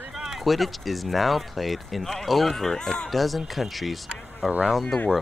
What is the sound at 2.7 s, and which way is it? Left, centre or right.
Speech, left.